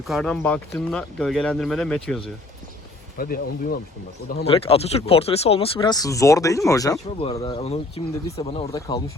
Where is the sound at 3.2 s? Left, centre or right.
Left.